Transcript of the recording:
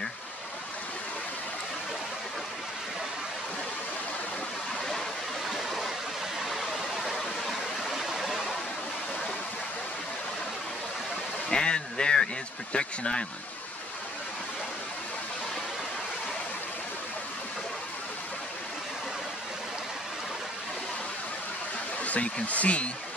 And there is Protection Island. So you can see